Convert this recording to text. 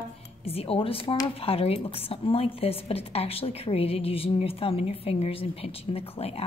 Is the oldest form of pottery. It looks something like this, but it's actually created using your thumb and your fingers and pinching the clay out.